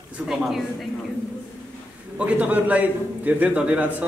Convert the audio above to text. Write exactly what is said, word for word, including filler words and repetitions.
त्यसको कमाल। Thank you. Okay, तपाईँहरूलाई धेरै धेरै धन्यवाद छ।